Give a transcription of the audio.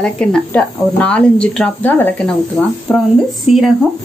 விளக்கெண்ணெய் ஒரு 4-5 ட்ராப் தான் விளக்கெண்ணெய் ஊற்றுவேன். அப்புறம் வந்து சீரகம்.